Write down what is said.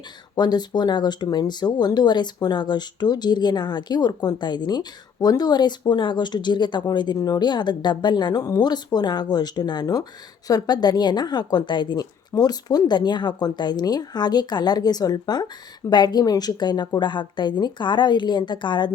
1 spoon ಆಗೋಷ್ಟು ಮೆಣಸು, 1.5 spoon ಆಗೋಷ್ಟು ಜೀರಿಗೆನ ಹಾಕಿ ಹುರ್ಕೊತಾ ಇದ್ದೀನಿ. 1.5 ಸ್ಪೂನ್ ಆಗೋಷ್ಟು ಜೀರಿಗೆ ತೊಗೊಂಡಿದ್ದೀನಿ ನೋಡಿ. ಅದಕ್ಕೆ ಡಬ್ಬಲ್ ನಾನು 3 ಸ್ಪೂನ್ ಆಗುವಷ್ಟು ನಾನು ಸ್ವಲ್ಪ ಧನಿಯಾನ ಹಾಕ್ಕೊತಾ ಇದ್ದೀನಿ. 3 ಸ್ಪೂನ್ ಧನಿಯಾ ಹಾಕ್ಕೊತಾ ಇದ್ದೀನಿ. ಹಾಗೆ ಕಲರ್ಗೆ ಸ್ವಲ್ಪ ಬ್ಯಾಡಗಿ ಮೆಣಸಿನ್ಕಾಯಿನ ಕೂಡ ಹಾಕ್ತಾಯಿದ್ದೀನಿ. ಖಾರ ಇರಲಿ ಅಂತ ಖಾರದ.